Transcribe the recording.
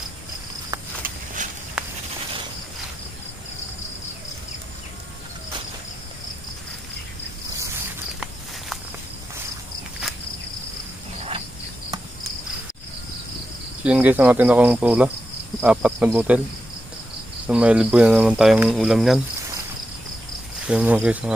So yun guys, ang atin akong pula. Apat na butel. So may libre na naman tayong ulam niyan. So yun mga guys, ang